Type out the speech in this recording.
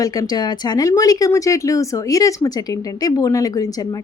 Welcome to our channel Moulika Muchatlu. So ఈ రోజు ముచ్చట ఏంటంటే బోనాల గురించి అనమాట.